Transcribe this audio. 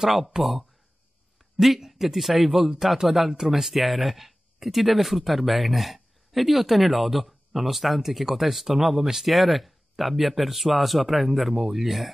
Troppo. Di che ti sei voltato ad altro mestiere, che ti deve fruttar bene, ed io te ne lodo, nonostante che cotesto nuovo mestiere t'abbia persuaso a prender moglie.